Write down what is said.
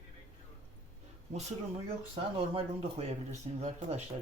Mısır unu yoksa normal un da koyabilirsiniz arkadaşlar.